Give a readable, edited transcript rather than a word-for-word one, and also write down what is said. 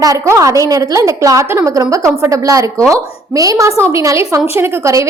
இருக்கும். அதே நேரத்தில் இந்த கிளாத்தும் நமக்கு ரொம்ப கம்ஃபர்டபுளாக இருக்கும். மே மாதம் அப்படின்னாலே ஃபங்க்ஷனுக்கு குறைவே.